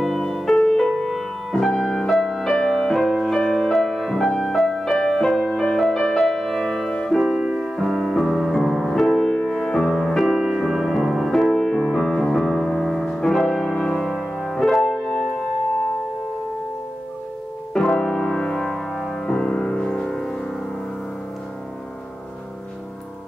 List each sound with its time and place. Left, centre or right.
0.0 s music: centre
7.2 s music: centre
7.7 s music: centre
10.2 s music: centre
11.5 s music: centre
17.7 s keyboard: centre